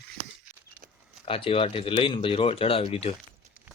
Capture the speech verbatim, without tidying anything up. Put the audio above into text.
કાચી વાટેથી લઈને પછી રોડ ચડાવી દીધો.